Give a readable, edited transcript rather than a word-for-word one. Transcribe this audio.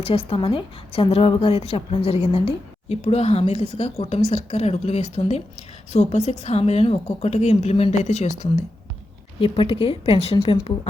చేస్తామని చంద్రబాబు గారు అయితే చెప్పడం జరిగిందండి. ఇప్పుడు ఆ హామీ దిశగా కూటమి సర్కార్ అడుగులు వేస్తుంది. సూపర్ 6 హామీలను ఒక్కొక్కటిగా ఇంప్లిమెంట్ అయితే చేస్తుంది. ఇప్పటికే పెన్షన్ పెంపు,